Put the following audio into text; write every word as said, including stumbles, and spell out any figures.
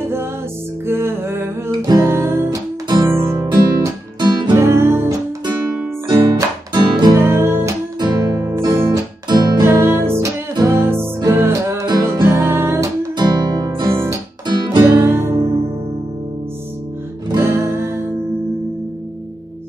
Us, girl, dance, dance, dance, dance with us, girl, dance, dance, dance.